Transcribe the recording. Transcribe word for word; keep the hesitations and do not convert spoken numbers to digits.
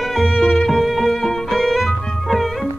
(no speech)